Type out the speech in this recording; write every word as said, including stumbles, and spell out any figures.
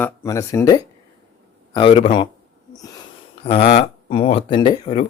മനസ്സിന്റെ ആ ഒരു ഭ്രമം, ആ മോഹത്തിന്റെ ഒരു.